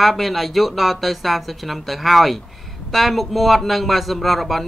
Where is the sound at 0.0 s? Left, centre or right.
Centre.